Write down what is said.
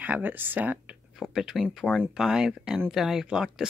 Have it set for between 4 and 5, and I've locked the